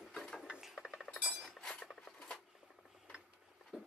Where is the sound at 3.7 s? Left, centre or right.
Centre.